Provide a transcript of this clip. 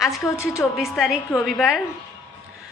আজকে হচ্ছে 24 তারিখ রবিবার।